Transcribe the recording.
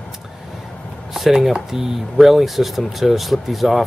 Setting up the railing system to slip these off.